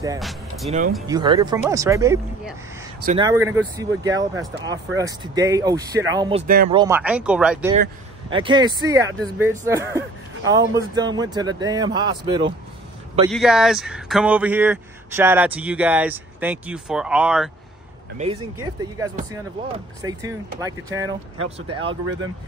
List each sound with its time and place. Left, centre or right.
0.2 s speech: centre
0.7 s speech: right
1.0 s speech: centre
6.4 s speech: right
6.7 s speech: centre
7.7 s speech: centre
13.3 s speech: centre
18.1 s speech: right
21.8 s speech: right